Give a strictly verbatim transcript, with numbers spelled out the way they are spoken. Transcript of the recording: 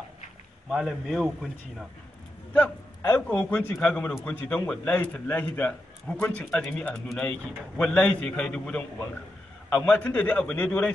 Malam, me hukunci na? Tab, ai ko hukunci ka gama da hukunci, don wallahi tallahi da hukuncin azumi a hannuna yake, wallahi sai kai dubu dan ubanka. Amma tunda dai abu ne doron.